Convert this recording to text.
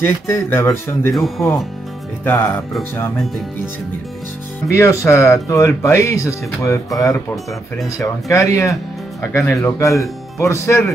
Este, la versión de lujo, está aproximadamente en 15.000 pesos. Envíos a todo el país, se puede pagar por transferencia bancaria. Acá en el local, por ser